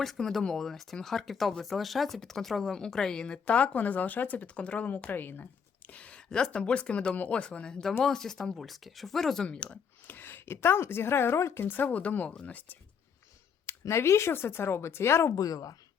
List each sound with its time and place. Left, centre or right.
0.0 s speech: centre; by 5.5 s left
5.9 s speech: centre
10.1 s speech: left
11.6 s speech: left
13.7 s speech: left
15.4 s a woman's voice: left